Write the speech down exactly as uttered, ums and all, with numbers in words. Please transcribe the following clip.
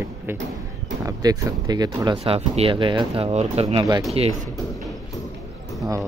पे आप देख सकते हैं कि थोड़ा साफ़ किया गया था और करना बाकी है इसे। और।